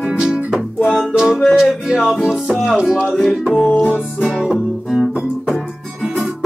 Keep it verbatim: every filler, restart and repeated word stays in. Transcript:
Cuando bebíamos agua del pozo.